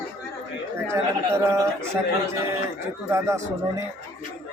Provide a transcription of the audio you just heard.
त्याच्यानंतर साखळीचे जितूदादा सोनवणे.